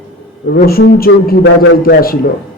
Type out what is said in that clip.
রসুন চৌকি বাজাইতে আসিল।